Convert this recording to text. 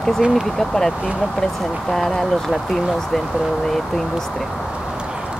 ¿Qué significa para ti representar a los latinos dentro de tu industria?